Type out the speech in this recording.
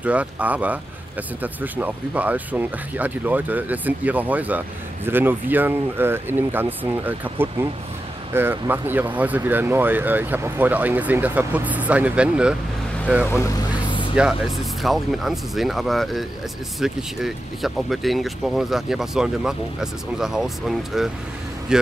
Aber es sind dazwischen auch überall schon, ja, die Leute, es sind ihre Häuser. Sie renovieren in dem ganzen Kaputten, machen ihre Häuser wieder neu. Ich habe auch heute einen gesehen, der verputzt seine Wände. Und ja, es ist traurig mit anzusehen, aber es ist wirklich, ich habe auch mit denen gesprochen und gesagt, ja, was sollen wir machen? Es ist unser Haus und wir